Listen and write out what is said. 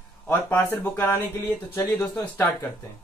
और parcel book कराने के लिए। तो चलिए दोस्तों स्टार्ट करते हैं।